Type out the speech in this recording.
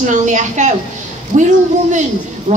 On the Echo. Wirral Woman.